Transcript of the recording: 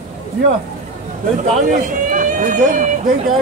Hier, den danke ich. Den.